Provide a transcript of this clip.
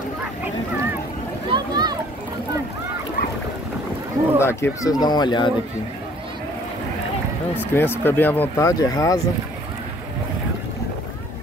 Vou andar aqui pra vocês darem uma olhada aqui. As crianças ficam bem à vontade, é rasa.